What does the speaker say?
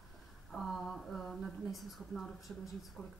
A nejsem schopná dopředu říct, kolik.